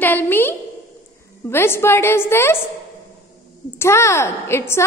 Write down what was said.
Tell me, which bird is this? Duck. It's a